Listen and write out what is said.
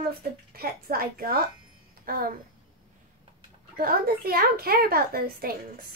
Of the pets that I got. But honestly, I don't care about those things.